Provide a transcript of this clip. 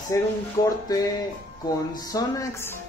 Hacer un corte con Sonax.